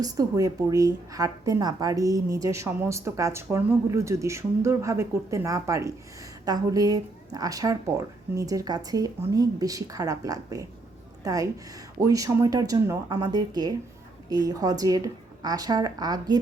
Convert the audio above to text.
অসুস্থ হয়ে পড়ি, হাঁটতে না পারি, নিজের সমস্ত কাজকর্মগুলো যদি সুন্দরভাবে করতে না পারি, তাহলে আসার পর নিজের কাছে অনেক বেশি খারাপ লাগবে। তাই ওই সময়টার জন্য আমাদেরকে এই হজের আসার আগে।